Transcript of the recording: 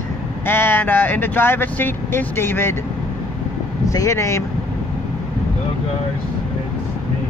And in the driver's seat is David. Say your name. Hello guys, it's me,